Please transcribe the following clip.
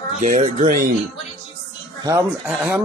Garrett Greene. How